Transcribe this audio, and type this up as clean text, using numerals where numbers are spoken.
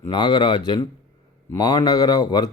நாகராஜன், மாநகர.